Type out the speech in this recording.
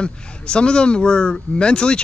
Some of them were mentally